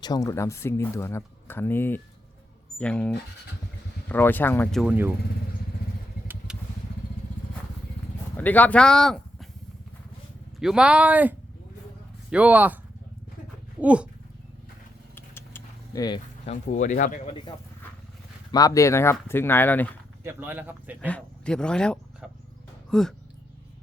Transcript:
ช่องรถดำซิ่งดินด่วนครับ คันนี้ยังรอช่างมาจูนอยู่ สวัสดีครับช่าง อยู่ไหมอยู่อ่ะอู้นี่ช่างภูสวัสดีครับ สวัสดีครับ มาอัปเดตหนะครับ ถึงไหนแล้วนี่ เรียบร้อยแล้วครับ เสร็จแล้ว เรียบร้อยแล้ว ครับ เฮ้ย